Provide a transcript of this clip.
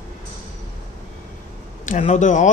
And now the all